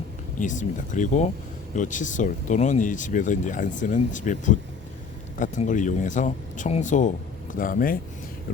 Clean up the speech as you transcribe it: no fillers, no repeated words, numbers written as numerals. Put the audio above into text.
있습니다. 그리고 요 칫솔 또는 이 집에서 이제 안 쓰는 집의 붓 같은 걸 이용해서 청소, 그 다음에.